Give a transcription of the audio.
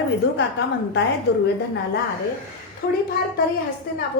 विदुर काका म्हणताय दुर्योधनाला, अरे थोडीफार तरी हस्तिनापूर.